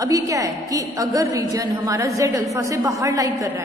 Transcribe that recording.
अब ये क्या है कि अगर रीजन हमारा Z alpha से बाहर लाई कर रहा है।